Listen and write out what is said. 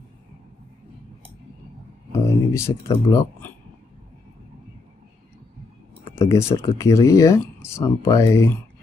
Ini bisa kita blok, kita geser ke kiri ya sampai.